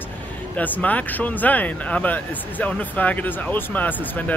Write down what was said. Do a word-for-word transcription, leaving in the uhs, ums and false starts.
Das mag schon sein, aber es ist auch eine Frage des Ausmaßes, wenn da